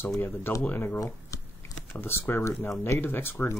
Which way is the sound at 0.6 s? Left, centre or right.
Left.